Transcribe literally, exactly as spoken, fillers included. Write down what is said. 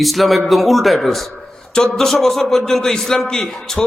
ইসলাম একদম উল্টায় ফেলছে। চোদ্দশো বছর পর্যন্ত ইসলাম কি?